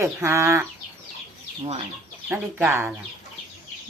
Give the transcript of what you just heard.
ข 5 ห่วย นาฬิกาน่ะ